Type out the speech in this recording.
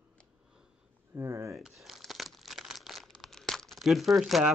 All right. Good first half.